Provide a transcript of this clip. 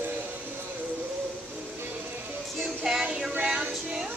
Cue caddy around you.